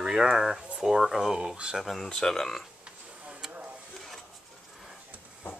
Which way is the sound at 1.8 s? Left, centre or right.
Centre.